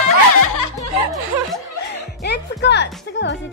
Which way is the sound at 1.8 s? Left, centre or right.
Left.